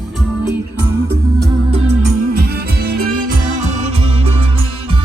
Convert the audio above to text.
ปล่อยเขาข้างเดียว